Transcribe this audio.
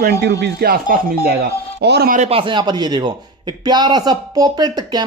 20 rupees के आसपास मिल जाएगा। और हमारे पास है यहाँ पर ये देखो एक प्यारा सा पॉपेट।